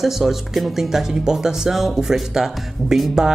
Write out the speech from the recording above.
Acessórios, porque não tem taxa de importação, o frete tá bem baixo.